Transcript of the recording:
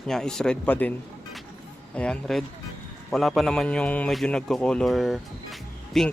Niya is red pa din. Ayan, red. Wala pa naman yung medyo nagko-color pink.